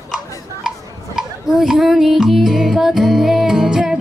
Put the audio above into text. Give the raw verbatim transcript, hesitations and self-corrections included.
우연히 길을 걷던 헤어져.